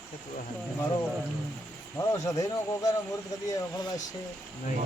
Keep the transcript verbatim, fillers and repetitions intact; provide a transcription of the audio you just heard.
મારો મારો સધઈનો ગોગાનો મુહૂર્ત કદી વખોડવા છે. નહીં.